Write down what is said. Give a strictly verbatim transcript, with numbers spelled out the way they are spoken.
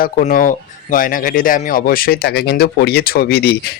কোনো গয়নাগাটি দেয়, আমি অবশ্যই তাকে কিন্তু পরিয়ে ছবি দিই।